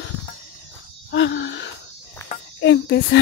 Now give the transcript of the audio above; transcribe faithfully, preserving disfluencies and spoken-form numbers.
A empezar.